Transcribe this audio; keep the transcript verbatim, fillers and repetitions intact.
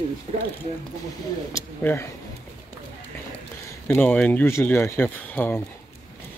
Yeah, you know, and usually I have um,